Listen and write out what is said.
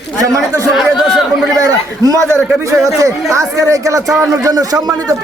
সম্মানিত সুপ্রিয় দর্শক মন্ডলী ভাইরা, মজার একটা বিষয় হচ্ছে আজকের এই খেলা চালানোর জন্য সম্মানিত।